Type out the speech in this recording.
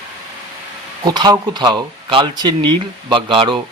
কোথাও কোথাও কালচে নীল বা গাঢ়।